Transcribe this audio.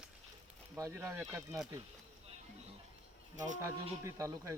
बाजीराव एकात नाटे, गाव टाकेगुटी, तालुका.